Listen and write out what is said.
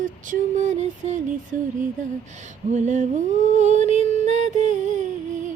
ಹುಚ್ಚು ಮನಸ್ಸಲ್ಲಿ ಸುರಿದ ಒಲವೂ ನಿನ್ನದೇ.